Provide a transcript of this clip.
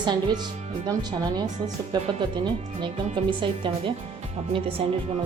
Sandwich एकदम छान आणि असं सोप्या पद्धतीने आणि एकदम कमी साहित्यामध्ये आपण इथे सँडविच बनवू.